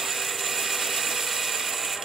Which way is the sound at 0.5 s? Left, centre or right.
Centre.